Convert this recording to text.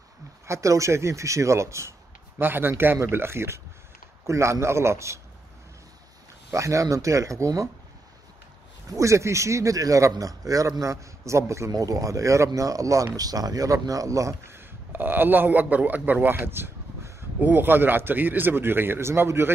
حتى لو شايفين في شيء غلط، ما حدا كامل بالأخير، كلنا عندنا أغلاط. فإحنا بنطيع الحكومة، وإذا في شيء ندعي لربنا، يا ربنا زبط الموضوع هذا، يا ربنا الله المستعان، يا ربنا الله، الله هو أكبر وأكبر واحد، وهو قادر على التغيير إذا بده يغير، إذا ما بده يغير.